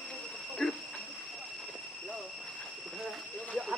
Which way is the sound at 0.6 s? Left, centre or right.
Centre.